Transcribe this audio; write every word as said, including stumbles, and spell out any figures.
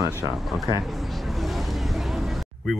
Shop, okay. We